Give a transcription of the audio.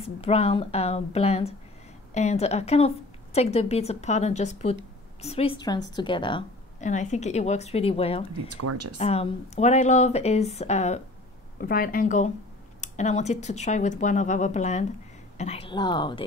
Brown blend, and I kind of take the beads apart and just put three strands together, and I think it works really well. I think it's gorgeous. What I love is right angle, and I wanted to try with one of our blend, and I loved it.